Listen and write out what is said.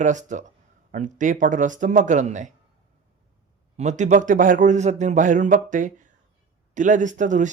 असतं आणि ते पाठवलं असतं मकरंदने. मग ती बघते, बाहेर कोणी दिसत नाही. बाहेरून बघते, तिला दिसतात ऋषी.